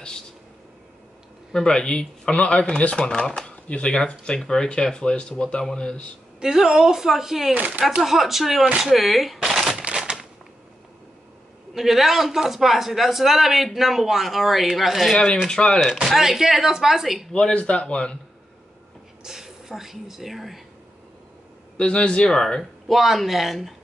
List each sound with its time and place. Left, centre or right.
1.5 s speech: centre
6.4 s a woman's voice: centre
7.5 s speech: right
8.0 s a man's voice: centre
9.4 s shuffling cards: centre
10.1 s a sound: right
11.7 s a man's voice: centre
15.4 s speech: centre
16.2 s a woman's voice: centre
17.3 s speech: centre
19.2 s a sound: centre
19.7 s a man's voice: centre
21.7 s speech: centre
22.8 s a man's voice: centre